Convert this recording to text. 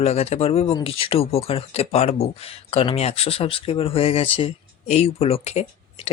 লাগাতে পারবো এবং কিছুটা উপকার হতে পারবো, কারণ আমি 100 সাবস্ক্রাইবার হয়ে গেছে এই উপলক্ষে। এটা।